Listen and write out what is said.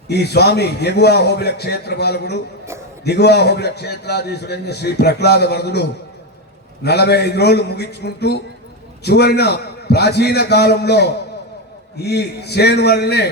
ఈ స్వామి ఎగువ అహోబిల క్షేత్ర పాలకుడు, దిగువ అహోబిల క్షేత్రాధీశుడైన శ్రీ ప్రహ్లాద వరదుడు 45 రోజులు ముగించుకుంటూ చివరిన ప్రాచీన కాలంలో ఈ చేను వల్లనే.